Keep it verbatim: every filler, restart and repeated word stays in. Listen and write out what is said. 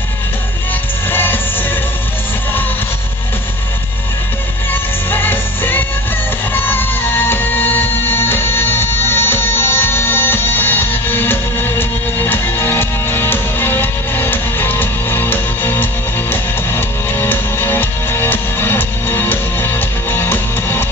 The next best superstar. The next best superstar.